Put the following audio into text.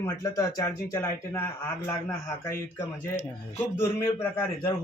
म्हटलं तर चार्जिंगच्या लाईटींना आग लागणं हा काही इतकं म्हणजे खूप दुर्मिळ प्रकार आहे. जर.